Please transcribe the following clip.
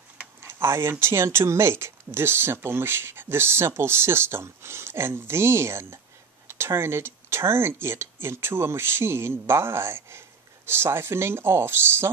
I intend to make this simple system and then turn it into a machine by siphoning off